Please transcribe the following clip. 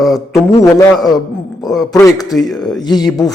Тому вона, проєкт її був.